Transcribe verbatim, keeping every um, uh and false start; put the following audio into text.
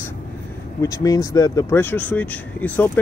which means that the pressure switch is open.